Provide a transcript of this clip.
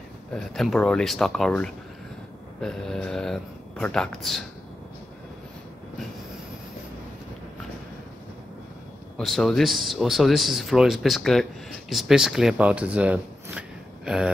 Temporarily stock our products. Also, this floor is basically about the.